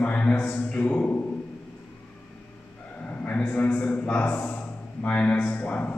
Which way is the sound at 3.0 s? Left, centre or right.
Left.